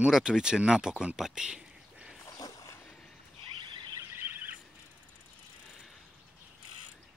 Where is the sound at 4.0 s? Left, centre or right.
Right.